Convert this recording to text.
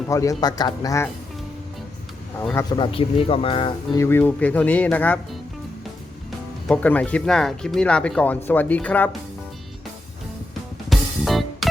เพาะเลี้ยงปลากัดนะฮะ เอาละครับสำหรับคลิปนี้ก็มารีวิวเพียงเท่านี้นะครับ พบกันใหม่คลิปหน้า คลิปนี้ลาไปก่อน สวัสดีครับ